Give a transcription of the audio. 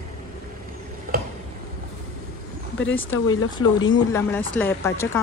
बरें दिसता वयलो फ्लोरींग उरला म्हळ्यार स्लॅबाचें काम.